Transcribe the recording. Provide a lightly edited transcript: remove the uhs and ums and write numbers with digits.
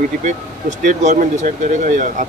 पे तो state government decide करेगा या आप?